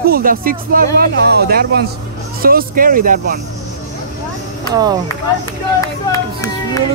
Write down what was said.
Cool, the Six Flags one. Oh, that one's so scary, that one. Oh, this is really